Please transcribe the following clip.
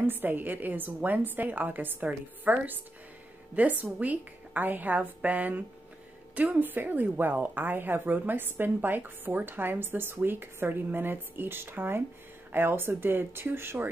Wednesday. It is Wednesday, August 31st. This week I have been doing fairly well. I have rode my spin bike 4 times this week, 30 minutes each time. I also did 2 short